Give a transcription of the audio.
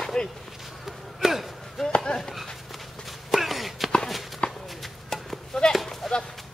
はい。すいません。あざっす。